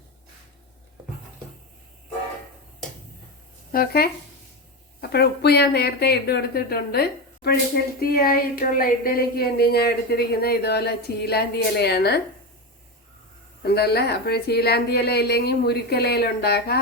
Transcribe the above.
Okay, അപ്പോൾ ഉപ്പ് ഞാൻ നേരത്തെ ഇട്ട് കൊടുത്തിട്ടുണ്ട്. അപ്പോൾ ഹെൽത്തി ആയിട്ടുള്ള ഇഡ്ഡലിക്ക് വേണ്ടി ഞാൻ എടുത്തിരിക്കുന്ന ഇതുപോലെ ചീലാന്തി ഇലയാണ്. എന്തല്ലേ? അപ്പോൾ ചീലാന്തി ഇല ഇല്ലെങ്കിൽ മുരിക്കലയിലുണ്ടാക്കാം.